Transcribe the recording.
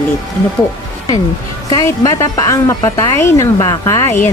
Ano po? Kahit bata pa ang mapatay ng baka, iyan.